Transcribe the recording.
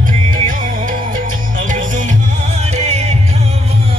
अब तुम्हारे।